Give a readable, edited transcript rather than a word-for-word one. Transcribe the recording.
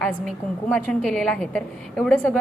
आज मी कुंकुमार्चन केलेलं आहे. तर एवढं सगळं.